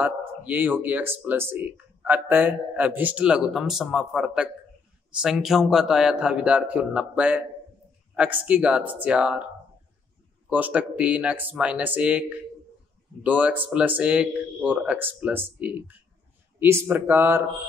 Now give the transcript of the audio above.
यही होगी x plus 1। अतः अभिष्ट लघुत्तम समापवर्तक संख्याओं का तो आया था विद्यार्थियों 90, x की घात 4, कोष्टक 3x minus 1, 2x plus 1 और x plus 1। इस प्रकार।